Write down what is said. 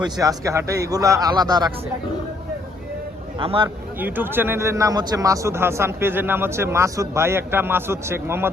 হয়েছে আজকে হাটে, এগুলা আলাদা রাখছে। আমার ইউটিউব চ্যানেলের নাম হচ্ছে মাসুদ হাসান, পেজের নাম হচ্ছে মাসুদ ভাই একটা, মাসুদ শেখ মোহাম্মদ।